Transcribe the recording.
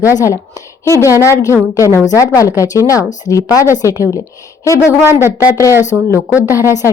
झाला. हे ध्यानात घेऊन त्या नवजात बालकाचे नाव श्रीपाद असे ठेवले. हे भगवान दत्तात्रय असून लोकोद्धारासाठी.